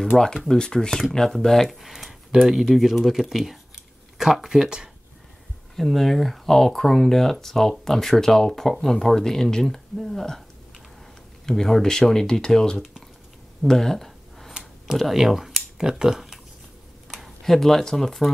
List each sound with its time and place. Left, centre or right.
0.1 s speech: centre
0.5 s speech: centre
0.7 s speech: centre
1.7 s speech: centre
5.8 s speech: centre
11.4 s speech: centre
13.7 s a sound: centre
15.1 s a sound: centre
15.9 s speech: centre
17.4 s speech: centre